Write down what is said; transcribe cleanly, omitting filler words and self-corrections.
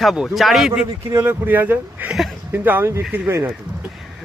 খাবো চারিদিক। বিক্রি হলে 20,000, কিন্তু আমি বিক্রি করি না তো।